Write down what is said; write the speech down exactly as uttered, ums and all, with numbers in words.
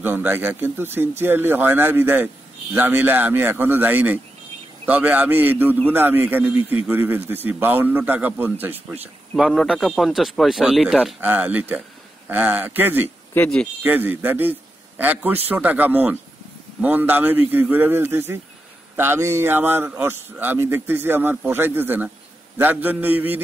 রাখা, কিন্তু সিনসিয়ারলি হয় না বিধায় জামিলায় আমি এখনো যাই নাই। তবে আমি এই দুধগুলো আমি এখানে বিক্রি করে ফেলতেছি বাউন্ন টাকা পঞ্চাশ পয়সা। বাউন্ন টাকা পঞ্চাশ পয়সা লিটার। হ্যাঁ লিটার, হ্যাঁ KG, KG KG, that is একুশশো টাকা মন, মন দামে বিক্রি করে ফেলতেছি। তা আমি আমার আমি দেখতেছি আমার পোষাইতেছে না, যার জন্য ইভিনিং।